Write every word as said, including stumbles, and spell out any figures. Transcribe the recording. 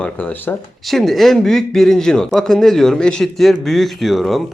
Arkadaşlar. Şimdi en büyük birinci not. Bakın ne diyorum? Eşittir büyük diyorum.